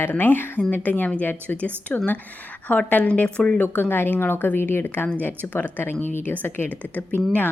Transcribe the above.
എന്നിട്ട് ഞാൻ വിചാരിച്ചു ജസ്റ്റ് ഒന്ന് ഹോട്ടലിന്റെ ഫുൾ ലുക്കും കാര്യങ്ങളൊക്കെ വീഡിയോ എടുക്കാമെന്ന് വിചാരിച്ചു പുറത്തിറങ്ങി വീഡിയോസൊക്കെ എടുത്തിട്ട് പിന്നെ.